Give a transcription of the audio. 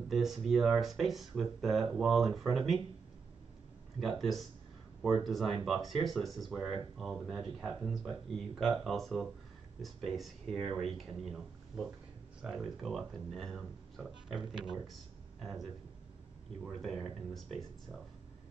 This VR space with the wall in front of me. I got this board design box here, so this is where all the magic happens, but you got also this space here where you can, you know, look sideways, go up and down. So everything works as if you were there in the space itself.